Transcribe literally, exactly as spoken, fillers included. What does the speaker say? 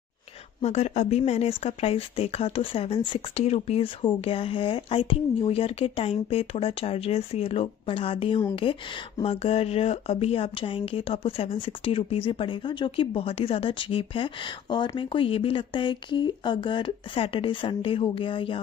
मगर अभी मैंने इसका प्राइस देखा तो seven sixty rupees हो गया है। I think new year के टाइम पे थोड़ा चार्जेस ये लोग बढ़ा दिए होंगे, मगर अभी आप जाएंगे तो आपको seven sixty rupees ही पड़ेगा, जो कि बहुत ही ज़्यादा चीप है। और मेरे को ये भी लगता है कि अगर सैटरडे संडे हो गया या।